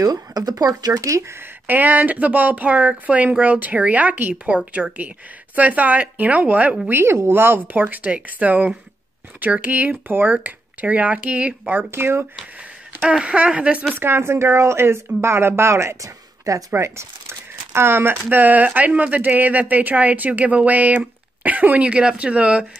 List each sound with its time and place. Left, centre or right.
1.0 s speech: right
1.4 s speech: right
6.9 s speech: right
7.6 s speech: right
11.9 s speech: right
13.0 s speech: centre
13.9 s speech: right